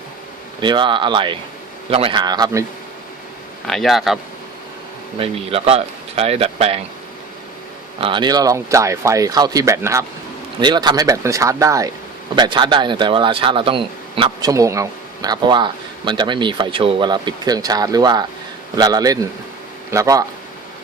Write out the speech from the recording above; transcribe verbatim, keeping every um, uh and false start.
นี่ว่าอะไรไม่ต้องไปหาครับไม่ หายากครับ ไม่มีแล้วก็ใช้ดัดแปลง อ่าอันนี้เราลองจ่ายไฟเข้าที่แบตนะครับอันนี้เราทำให้แบตมันชาร์จได้พอแบตชาร์จได้เนี่ยแต่เวลาชาร์จเราต้องนับชั่วโมงเอานะครับ เพราะว่ามันจะไม่มีไฟโชว์เวลาปิดเครื่องชาร์จ หรือว่าเวลาเราเล่น แล้วก็